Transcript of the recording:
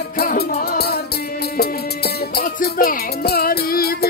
کھاں ماردی۔ بس دا ماری۔